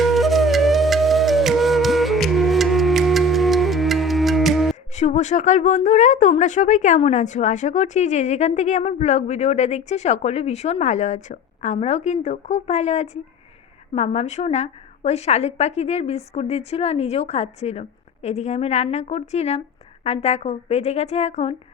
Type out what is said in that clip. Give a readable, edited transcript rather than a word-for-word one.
শুভ সকাল বন্ধুরা, তোমরা সবাই কেমন আছো? আশা করছি যে যেখান থেকে আমার ব্লগ ভিডিওটা দেখছো সকলে ভীষণ ভালো আছো। আমরাও কিন্তু খুব ভালো আছি। মাম্মাম সোনা ওই শালিক পাখিদের বিস্কুট দিচ্ছিল আর নিজেও খাচ্ছিল। এদিকে আমি রান্না করছিলাম, আর দেখো বেজে গেছে এখন।